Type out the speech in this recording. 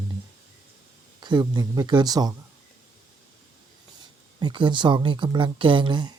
คืบหนึ่งไม่เกินศอก ไม่เกินศอกนี่กำลังแกงเลย